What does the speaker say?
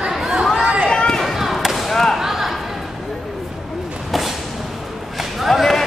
Komm jetzt!